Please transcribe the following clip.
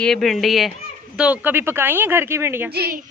ये भिंडी है, तो कभी पकाई है घर की भिंडियाँ? जी।